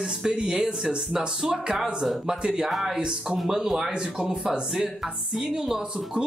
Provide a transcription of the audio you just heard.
Experiências na sua casa, materiais com manuais de como fazer, assine o nosso Clube.